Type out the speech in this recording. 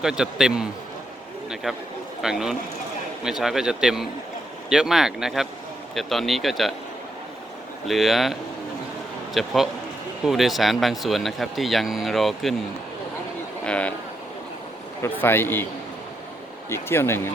ก็จะเต็ม นะครับ ฝั่งนู้น เมื่อเช้าก็จะเต็มเยอะมากนะครับ แต่ตอนนี้ก็จะ เหลือ เฉพาะผู้โดยสารบางส่วนนะครับ ที่ยังรอขึ้น รถไฟอีกเที่ยวหนึ่ง